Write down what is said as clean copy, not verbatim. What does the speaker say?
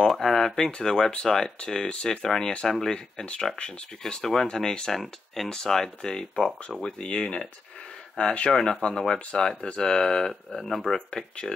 And I've been to the website to see if there are any assembly instructions, because there weren't any sent inside the box or with the unit. Sure enough, on the website there's a number of pictures.